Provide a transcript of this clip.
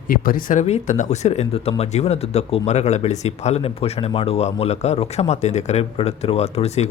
ಈ ಪರಿಸರವೇ ತನ್ನ ಉಸಿರು ಎಂದು ತಮ್ಮ ಜೀವನದುದ್ದಕ್ಕೂ ಮರಗಳ ಬೆಳೆಸಿ ಪಾಲನೆ ಪೋಷಣೆ ಮಾಡುವ ಮೂಲಕ ವೃಕ್ಷಮಾತೆ ಎಂದೇ ಕರೆಯಲ್ಪಡುತ್ತಿರುವ ತುಳಸಿ.